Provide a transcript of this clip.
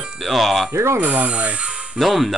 Aw. You're going the wrong way. No, I'm not.